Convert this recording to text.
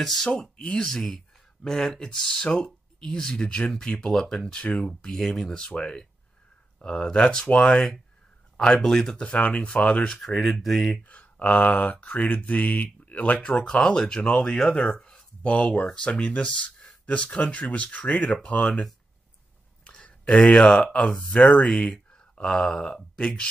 It's so easy, man. It's so easy to gin people up into behaving this way. That's why I believe that the founding fathers created the Electoral College and all the other bulwarks. I mean, this country was created upon a very big